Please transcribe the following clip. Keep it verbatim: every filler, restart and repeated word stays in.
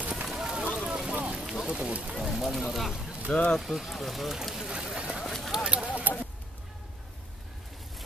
Вот это вот нормально народу. Да, тут, ага.